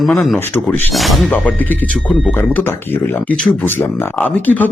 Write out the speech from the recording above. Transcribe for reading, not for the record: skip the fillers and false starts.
আর নষ্ট করিস না। আমি বাবার দিকে কিছুক্ষণ বোকার মতো তাকিয়ে রইলাম, কিছুই বুঝলাম না। আমি কিভাবে।